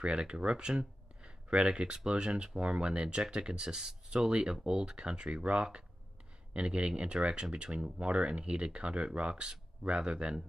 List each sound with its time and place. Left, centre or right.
0.0 s speech: right